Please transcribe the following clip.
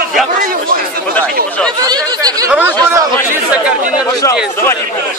Я прошу прощения. Подождите, пожалуйста. Милиция координирует. Пожалуйста, давайте.